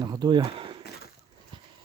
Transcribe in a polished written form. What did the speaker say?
Годую.